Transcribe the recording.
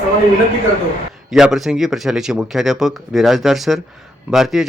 सर्वांनी विनंती करतो. याप्रसंगी प्रशालेचे मुख्याध्यापक बिराजदार सर, भारतीय.